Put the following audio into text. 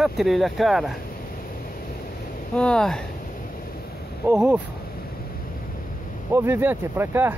A trilha, cara. Ai. Ô Rufo. Ô Vivente, pra cá.